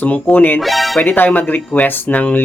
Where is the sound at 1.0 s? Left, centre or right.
Left.